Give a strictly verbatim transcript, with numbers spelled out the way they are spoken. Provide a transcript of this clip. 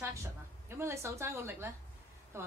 Traction 啊，咁樣你手踭個力咧，同埋。